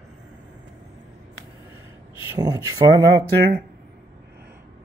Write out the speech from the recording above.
So much fun out there.